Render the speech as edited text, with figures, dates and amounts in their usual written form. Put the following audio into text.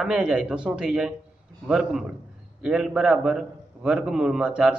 સામે જાય તો શું થઈ જાય? વર્ગમૂળ. એલ બરાબર વર્ગમૂળમાં 400.